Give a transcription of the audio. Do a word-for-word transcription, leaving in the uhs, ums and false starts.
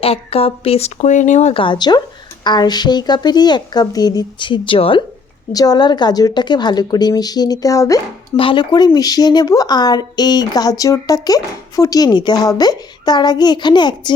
এক cup paste করে নেওয়া গাজর, আর সেই কাপেরই এক কাপ দিয়ে দিচ্ছি জল। জল আর গাজরটাকে ভালো করে মিশিয়ে নিতে হবে। ভালো করে মিশিয়ে নেব আর এই গাজরটাকে ফুটিয়ে নিতে হবে। তার আগে এখানে এক।